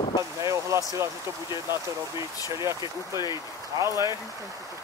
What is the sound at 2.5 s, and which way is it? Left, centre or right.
Speech, right.